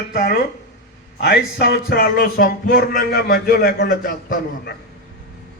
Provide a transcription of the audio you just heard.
5 సంవత్సరాల్లో సంపూర్ణంగా మద్యం లేకుండా చేస్తాను అన్నాడు.